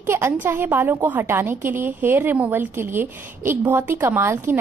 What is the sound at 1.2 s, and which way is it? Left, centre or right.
A woman's voice, right.